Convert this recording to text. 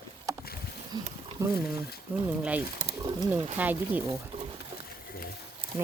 มือหนึ่ง มือหนึ่งไลฟ์ มือหนึ่งถ่ายวิดีโอ